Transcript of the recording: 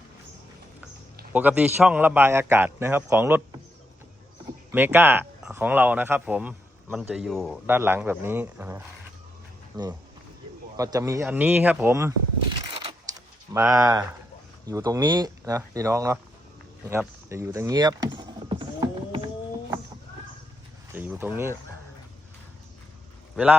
ปกติช่องระบายอากาศนะครับของรถ เมกาของเรานะครับผมมันจะอยู่ด้านหลังแบบนี้นะ นี่ ก็จะมีอันนี้ครับผม มา อยู่ตรงนี้นะพี่น้องเนาะ นี่ครับจะอยู่ตรงนี้ครับ จะอยู่ตรงนี้ เวลา